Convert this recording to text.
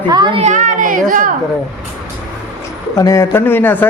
અરે, જો. કરે. અને તન્વીના.